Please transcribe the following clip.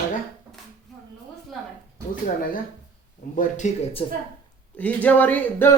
का? म्हणून उचला नाही. उचला नाही का? बरं, ठीक आहे, चल. चल. ही ज्वारी दळ.